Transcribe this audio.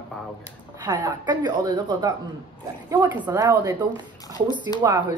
包嘅。係啦，跟住我哋都覺得因為其實咧我哋都好少話去。